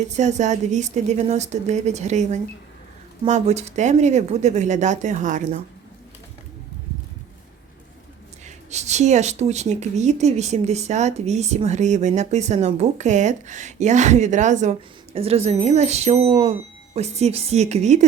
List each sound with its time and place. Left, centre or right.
0.1 s speech: right
8.4 s speech: right